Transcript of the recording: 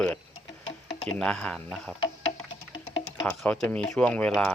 ปิด กินอาหารนะครับ ผักเขาจะมีช่วงเวลา